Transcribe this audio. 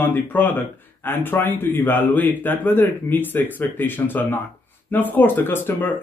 On the product and trying to evaluate that whether it meets the expectations or not. Now, of course, the customer